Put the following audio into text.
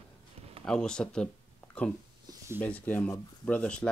I was at the basically on my brother's